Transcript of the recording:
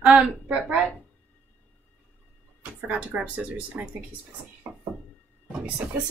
Brett, forgot to grab scissors, and I think he's busy. Let me set this